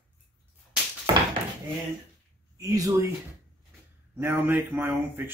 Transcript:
And easily now make my own fixed.